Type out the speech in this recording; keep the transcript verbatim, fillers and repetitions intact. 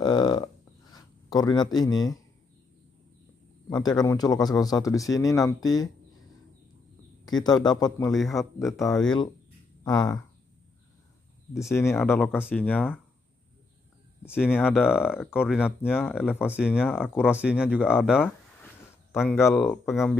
Eh, koordinat ini nanti akan muncul lokasi nol satu. Di sini nanti kita dapat melihat detail. Nah, di sini ada lokasinya, di sini ada koordinatnya, elevasinya, akurasinya juga ada, tanggal pengambilan.